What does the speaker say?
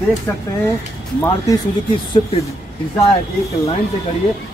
देख सकते हैं मारुति सुजुकी स्विफ्ट डिजायर एक लाइन से खड़ी है।